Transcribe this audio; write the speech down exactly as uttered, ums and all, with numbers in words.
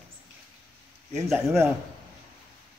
延展有没有？